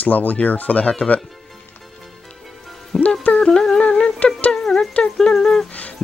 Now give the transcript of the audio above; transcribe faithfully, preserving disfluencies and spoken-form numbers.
Level here for the heck of it.